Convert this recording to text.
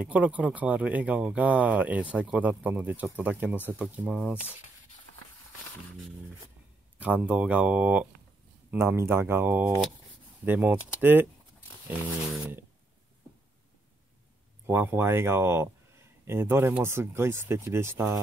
コロコロ変わる笑顔が、最高だったのでちょっとだけ載せときます。感動顔、涙顔でもって、ほわほわ笑顔、どれもすっごい素敵でした。